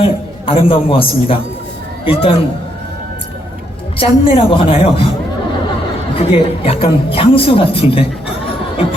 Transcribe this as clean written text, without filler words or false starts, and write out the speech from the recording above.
아름다운 것 같습니다. 일단 짠내라고 하나요? 그게 약간 향수 같은데.